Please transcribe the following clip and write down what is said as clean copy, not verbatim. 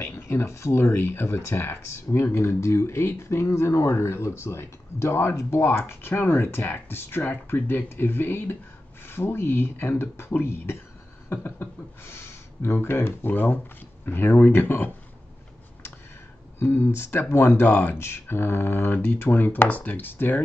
In a flurry of attacks. We are going to do 8 things in order, it looks like. Dodge, block, counterattack, distract, predict, evade, flee, and plead. Okay, well, here we go. Step 1, dodge. D20 plus dexterity.